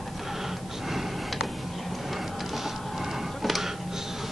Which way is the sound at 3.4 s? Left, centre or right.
Centre.